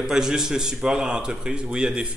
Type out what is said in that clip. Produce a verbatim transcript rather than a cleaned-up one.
Pas juste le support dans l'entreprise. Oui, il y a des